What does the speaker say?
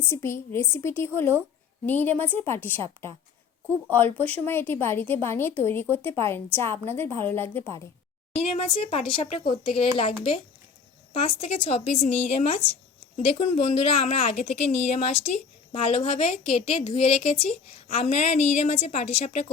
রেসিপিটি হলো নিংড়ে মাছের পাটিসাপটা। খুব অল্প সময় এটি বাড়িতে বানিয়ে তৈরি করতে পারেন, যা আপনাদের ভালো লাগতে পারে। নিংড়ে মাছের পাটিসাপটা করতে গেলে লাগবে 5 থেকে 6 পিস নিংড়ে মাছ। দেখুন বন্ধুরা, আমরা আগে থেকে নিংড়ে মাছটি ভালোভাবে কেটে ধুয়ে রেখেছি। আপনারা নিংড়ে মাছের পাটিসাপটা।